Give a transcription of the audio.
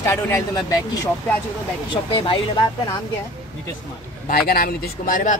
Start होने वाली। तो मैं बैग की शॉप पे आ चुका हूँ। बैग की शॉप पे भाई बोले, भाई आपका नाम क्या है? नीतीश कुमार। भाई का नाम नीतीश कुमार है। भाई।